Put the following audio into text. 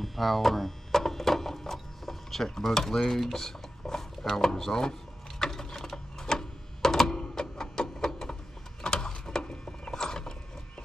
Power and check both legs. Power is off.